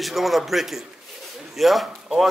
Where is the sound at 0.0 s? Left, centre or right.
Centre.